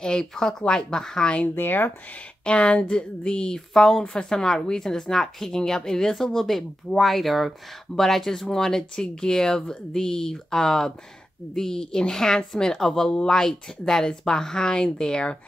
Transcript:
A puck light behind there, and the phone for some odd reason is not picking up. It is a little bit brighter, but I just wanted to give the enhancement of a light that is behind there.